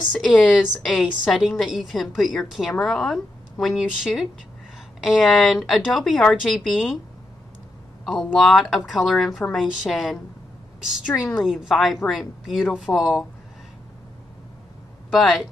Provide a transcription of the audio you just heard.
This is a setting that you can put your camera on when you shoot. And AdobeRGB, a lot of color information, extremely vibrant, beautiful, but